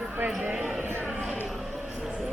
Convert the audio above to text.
Pwede.